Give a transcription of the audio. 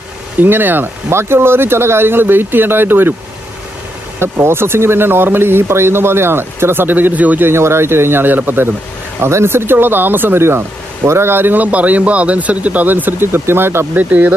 ഇങ്ങനെയാണ്. ബാക്കിയുള്ളവർ ചില കാര്യങ്ങൾ വെയിറ്റ് ചെയ്യേണ്ടതായിട്ട് വരും. പ്രോസസ്സിങ് പിന്നെ നോർമലി ഈ പറയുന്ന പോലെയാണ്. ചില സർട്ടിഫിക്കറ്റ് ചോദിച്ചു കഴിഞ്ഞാൽ ഒരാഴ്ച കഴിഞ്ഞാണ് ചിലപ്പോൾ തരുന്നത്. അതനുസരിച്ചുള്ള താമസം വരികയാണ്. ഓരോ കാര്യങ്ങളും പറയുമ്പോൾ അതനുസരിച്ച് കൃത്യമായിട്ട് അപ്ഡേറ്റ് ചെയ്ത്.